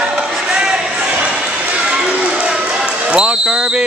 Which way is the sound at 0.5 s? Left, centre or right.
Centre.